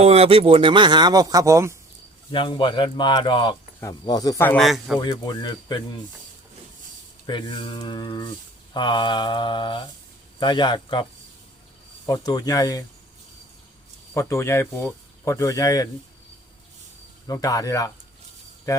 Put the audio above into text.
พี่บุญเนี่ยมาหาบ่ครับผม ยังบ่ทันมาดอก ครับบอกสู่ฟังนะ แต่ว่าผู้พิบูลนี่เป็น ตายาทกับ พ่อตูใหญ่ พ่อตูใหญ่ผู้พ่อตูใหญ่ หลวงตานี่ล่ะ แต่